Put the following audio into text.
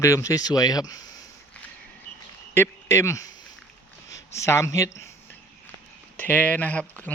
เดิมสวยๆครับ FM 3H แท้นะครับเครื่อง